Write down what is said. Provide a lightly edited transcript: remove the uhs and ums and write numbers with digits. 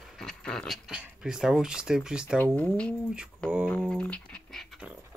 Приставучка, приставучка.